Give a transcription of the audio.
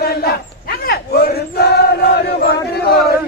ഒരുത്തനൊരു പാട്ടിന്.